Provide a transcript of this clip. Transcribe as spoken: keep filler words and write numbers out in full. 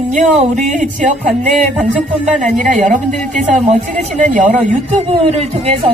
우리 지역 관내 방송뿐만 아니라 여러분들께서 뭐 찍으시는 여러 유튜브를 통해서.